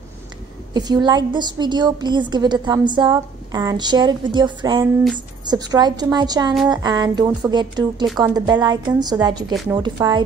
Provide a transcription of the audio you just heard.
If you like this video, please give it a thumbs up and share it with your friends. Subscribe to my channel and don't forget to click on the bell icon so that you get notified.